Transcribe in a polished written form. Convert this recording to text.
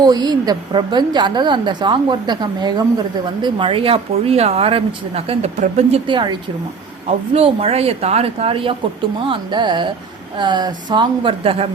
போய் இந்த பிரபஞ்ச, அதாவது அந்த சாங்வர்தக மேகம்ங்கிறது வந்து மழையாக பொழிய ஆரம்பிச்சதுனாக்கா இந்த பிரபஞ்சத்தையே அழிச்சிருமா. அவ்வளோ மழையை தாறு தாரியாக கொட்டுமா அந்த சாங்வர்தக.